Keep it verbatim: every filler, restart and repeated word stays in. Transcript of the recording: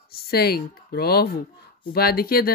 Cinq، برافو. وبعد كده.